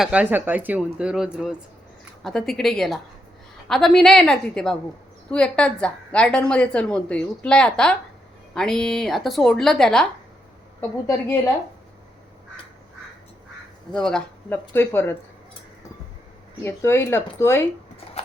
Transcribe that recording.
सकाळ सकाळची म्हणतोय रोज रोज. आता तिकडे गेला. आता मी नाही येणार तिथे बाबू, तू एकटाच जा गार्डनमध्ये चल म्हणतोय. उठलाय आता आणि आता सोडलं त्याला, कबूतर गेलं. असं बघा, लपतोय परत येतोय, लपतोय.